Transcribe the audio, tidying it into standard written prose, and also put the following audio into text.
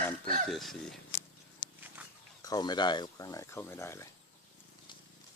งานปุ๋ยเจซี เข้าไม่ได้ครับข้างในเข้าไม่ได้เลย